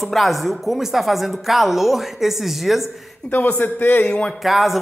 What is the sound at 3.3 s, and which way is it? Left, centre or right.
Speech, left.